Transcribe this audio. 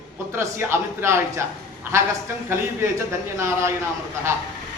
పుత్రస్య అమిత్రాయ చ అహకష్టం కలియుగే చ ధన్యనారాయణామృత.